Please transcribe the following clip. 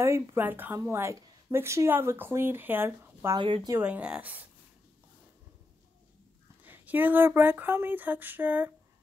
Very breadcrumb-like. Make sure you have a clean hand while you're doing this. Here's our breadcrumby texture.